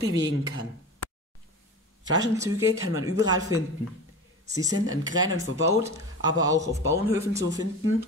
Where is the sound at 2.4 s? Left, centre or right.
Centre.